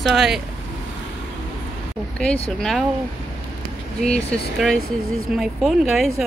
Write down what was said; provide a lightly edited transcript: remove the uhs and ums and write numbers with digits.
Okay, so now, Jesus Christ, this is my phone, guys.